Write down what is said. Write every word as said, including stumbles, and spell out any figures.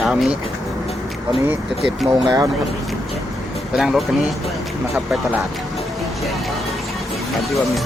ช้านี้ ตอนนี้จะเจ็ดโมงแล้วนะครับ ไปนั่งรถกันนี้นะครับ ไปตลาด ตามที่ว่ามี